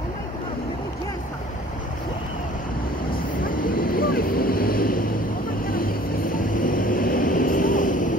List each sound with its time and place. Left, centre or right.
3.4 s vehicle: left